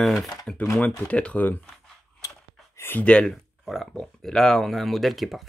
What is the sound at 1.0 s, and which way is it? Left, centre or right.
Speech, left.